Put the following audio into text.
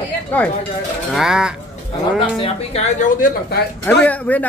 Rồi. អា ដាក់ស្រាប់ពីកែវយកទៀតឡើងតែ ហើយវា។